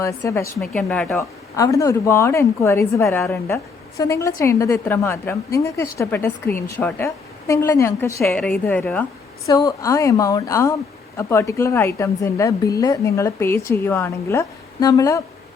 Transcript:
വിഷമിക്കണ്ട കേട്ടോ. അവിടുന്ന് ഒരുപാട് എൻക്വയറീസ് വരാറുണ്ട്. സോ നിങ്ങൾ ചെയ്യേണ്ടത് ഇത്ര മാത്രം. നിങ്ങൾക്ക് ഇഷ്ടപ്പെട്ട സ്ക്രീൻഷോട്ട് നിങ്ങൾ ഞങ്ങൾക്ക് ഷെയർ ചെയ്ത് തരിക. സോ ആ എമൗണ്ട്, ആ പെർട്ടിക്കുലർ ഐറ്റംസിന്റെ ബില്ല് നിങ്ങൾ പേ ചെയ്യുവാണെങ്കിൽ നമ്മൾ